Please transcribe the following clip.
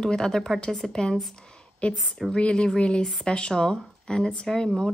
With other participants, it's really, really special and it's very motivating.